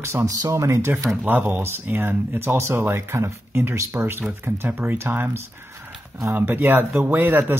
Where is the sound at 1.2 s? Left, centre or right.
Right.